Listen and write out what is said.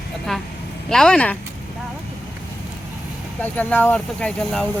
हा, लावा ना. काय काय आवडतं, काय काय आवडत.